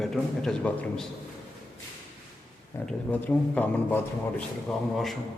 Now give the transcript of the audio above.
Bedroom, attach bathrooms, attach bathroom, common bathroom ఒకటి ఇచ్చారు, common washroom.